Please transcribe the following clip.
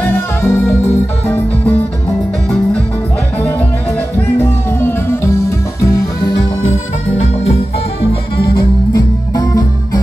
Báilale, báilale, primo.